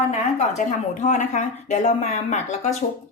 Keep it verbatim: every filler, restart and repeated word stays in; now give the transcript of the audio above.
นะก่อนจะทำหมูทอดนะคะ เดี๋ยวเรามาหมักแล้วก็ชุบ